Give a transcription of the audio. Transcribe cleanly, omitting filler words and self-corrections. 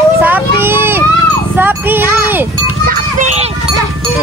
Sapi! Sapi! Sapi!